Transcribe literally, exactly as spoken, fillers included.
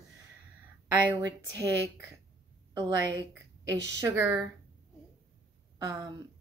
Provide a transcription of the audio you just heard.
I would take like a sugar um,